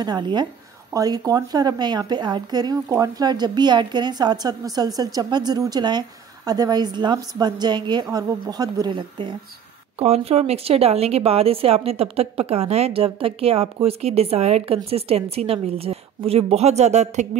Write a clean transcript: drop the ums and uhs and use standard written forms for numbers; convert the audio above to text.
बना लिया है और ये कॉर्नफ्लोर अब मैं यहाँ पे ऐड कर रही हूँ। कॉर्नफ्लोर जब भी ऐड करें साथ साथ मुसलसल चम्मच ज़रूर चलाएं, अदरवाइज़ लम्प्स बन जाएंगे और वो बहुत बुरे लगते हैं। कॉर्नफ्लोर मिक्सचर डालने के बाद इसे आपने तब तक पकाना है जब तक कि आपको इसकी डिज़ायर्ड कंसिस्टेंसी ना मिल जाए। मुझे बहुत ज़्यादा थिक भी